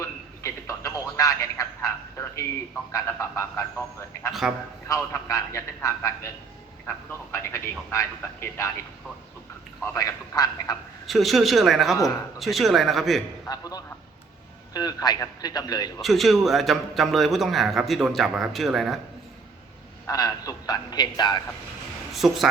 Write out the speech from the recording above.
อีก72ชั่วโมงข้างหน้าเนี่ยนะครับทางเจ้าหน้าที่ป้องกันและปราบปรามการฟอกเงินนะครับ ครับ เข้าทำการอายัดเส้นทางการเงินนะครับผู้ต้องสงสัยในคดีของนายสุขสันต์เคนดานี่ทุกคนทุกขอไปกับทุกท่านนะครับ ชื่ออะไรนะครับผมชื่ออะไรนะครับพี่ ผู้ต้องหาชื่อใครครับชื่อจำเลยหรือว่า ชื่อจำเลยผู้ต้องหาครับที่โดนจับอะครับ ชื่ออะไรนะ สุขสันต์เคนดาครับ สุขสัน